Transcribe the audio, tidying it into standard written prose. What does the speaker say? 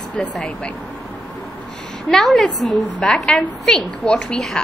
Plus iy. Now let's move back and think what we have.